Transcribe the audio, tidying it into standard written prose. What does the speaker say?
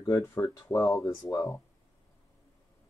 Good for 12 as well.